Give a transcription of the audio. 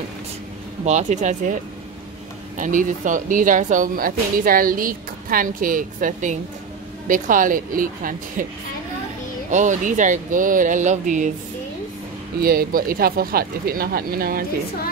Bought it as yet. And these are some, I think these are leek pancakes, I think. They call it leek pancakes. I know these. Oh, these are good. I love these. These? Yeah, but it have a hot. If it's not hot, me not want it.